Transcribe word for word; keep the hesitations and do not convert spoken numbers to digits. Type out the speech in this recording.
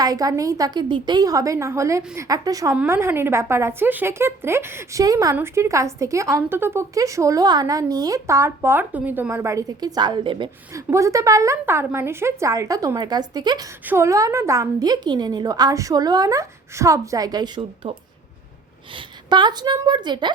জায়গা নেই, তাকে দিতেই হবে, না হলে একটা সম্মানহানির ব্যাপার আছে। সেক্ষেত্রে সেই মানুষটির কাছ থেকে অন্ততপক্ষে ষোলো আনা নিয়ে তারপর তুমি তোমার বাড়ি থেকে চাল দেবে। বুঝতে পারলাম? তার মানে সে চালটা তোমার কাছ থেকে ষোলো আনা দাম দিয়ে কিনে নিল, আর ষোলো আনা সব জায়গায় শুদ্ধ। পাঁচ নম্বর যেটা।